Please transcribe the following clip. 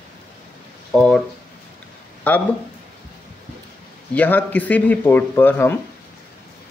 और अब यहाँ किसी भी पोर्ट पर हम।